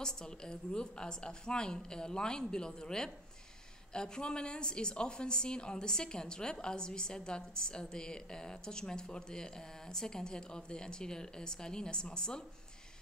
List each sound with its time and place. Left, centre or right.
0.0 s a woman's voice: centre